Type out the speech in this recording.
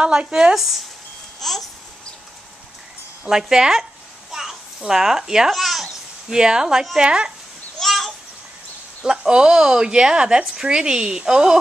Like this? Yes. Like that? Yes. Yep. Yes. Yeah, like that? Yes. Oh, yeah, that's pretty. Oh.